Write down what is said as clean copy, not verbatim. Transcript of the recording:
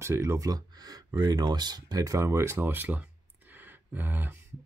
Absolutely lovely. Really nice. Headphone works nicely.